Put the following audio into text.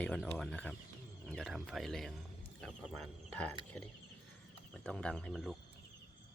อ่อนๆนะครับ อย่าทำไฟแรงเราประมาณถ่านแค่นี้ ไม่ต้องดังให้มันลุก